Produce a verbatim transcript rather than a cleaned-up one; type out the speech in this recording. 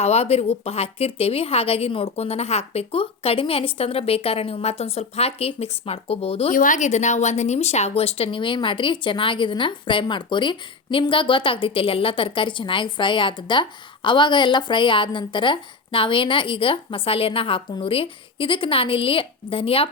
ಅವಾಗ ಬೇರೆ ಉಪ್ಪು ಹಾಕಿರ್ತೇವಿ, ಹಾಗಾಗಿ ನೋಡ್ಕೊಂಡನ ಹಾಕಬೇಕು. ಕಡಿಮೆ ಅನಿಸ್ತಂದ್ರೆ ಬೇಕಾದ್ರೆ ನೀವು ಮತ್ತೊಂದು ಸ್ವಲ್ಪ ಹಾಕಿ ಮಿಕ್ಸ್ ಮಾಡ್ಕೋಬೋದು. ಇವಾಗ ಇದನ್ನ ಒಂದು ನಿಮಿಷ ಆಗುವಷ್ಟು ನೀವೇನು ಮಾಡ್ರಿ, ಚೆನ್ನಾಗಿ ಇದನ್ನ ಫ್ರೈ ಮಾಡ್ಕೋರಿ. ನಿಮ್ಗೆ ಗೊತ್ತಾಗ್ತೈತಿ ಅಲ್ಲಿ ಎಲ್ಲ ತರಕಾರಿ ಚೆನ್ನಾಗಿ ಫ್ರೈ ಆದದ. ಅವಾಗ ಎಲ್ಲ ಫ್ರೈ ಆದ ನಂತರ ನಾವೇನ ಈಗ ಮಸಾಲೆಯನ್ನು ಹಾಕೊಂಡು ರೀ. ಇದಕ್ಕೆ ನಾನಿಲ್ಲಿ ಧನಿಯಾ.